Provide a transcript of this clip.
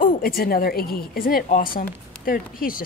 Oh, it's another Iggy. Isn't it awesome? He's just